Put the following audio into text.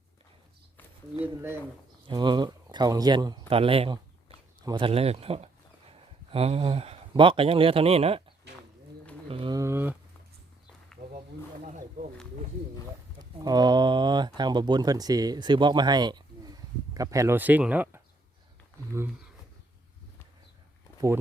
โรงเรียนแรง ยังเข้าโรงเรียนตอนแรก บ่ทันเลิกเนาะ อ๋อบล็อกก็ยังเหลือเท่านี้เนาะ บ่บุญจะมาให้กล้องดูที่นี่แหละ อ๋อทางบบุญเพิ่นสิซื้อบล็อกมาให้ กับแผ่นโลซิ่งเนาะ ปูน